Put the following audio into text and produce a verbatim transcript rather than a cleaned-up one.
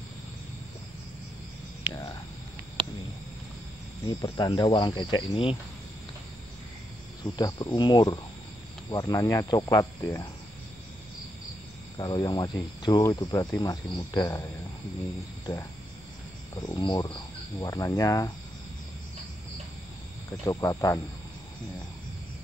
Ya, ini, ini pertanda walang kecek ini sudah berumur, warnanya coklat ya. Kalau yang masih hijau itu berarti masih muda ya. Ini sudah berumur, warnanya kecoklatan ya.